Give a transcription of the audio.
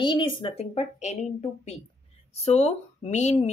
Mean is nothing but n into p. So mean.